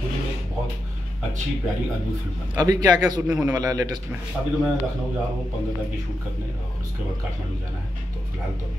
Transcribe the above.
में बहुत अच्छी प्यारी अद्भुत फिल्म बनी। अभी क्या क्या शूटिंग होने वाला है लेटेस्ट में? अभी तो मैं लखनऊ जा रहा हूँ 15 तारीख की शूट करने और उसके बाद काठमांडू जाना है, तो फिलहाल तो अभी।